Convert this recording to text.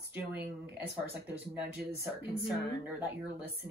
doing as far as like those nudges are concerned, or that you're listening.